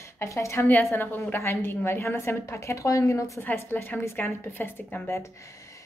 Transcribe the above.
Weil vielleicht haben die das ja noch irgendwo daheim liegen, weil die haben das ja mit Parkettrollen genutzt. Das heißt, vielleicht haben die es gar nicht befestigt am Bett.